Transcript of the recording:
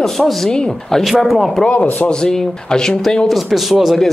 Sozinho. A gente vai para uma prova sozinho, a gente não tem outras pessoas ali.